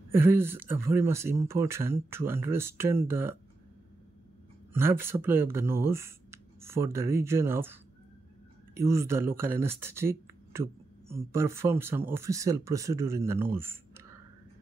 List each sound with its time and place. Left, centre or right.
0.1 s speech: centre
4.7 s speech: centre
8.8 s speech: centre